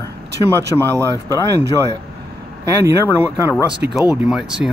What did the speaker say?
Too much in my life, but I enjoy it. And you never know what kind of rusty gold you might see.